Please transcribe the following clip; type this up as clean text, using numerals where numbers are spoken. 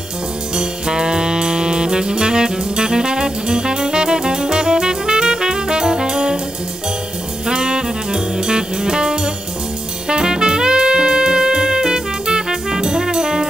(no speech)